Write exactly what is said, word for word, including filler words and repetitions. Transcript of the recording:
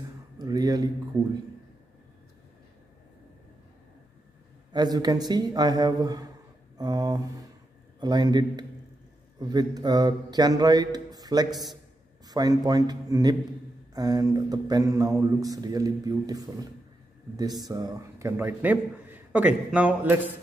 Really cool. As you can see, I have uh, aligned it with a Kanwrite Flex fine point nib, and the pen now looks really beautiful. This uh, Kanwrite nib. Okay, now let's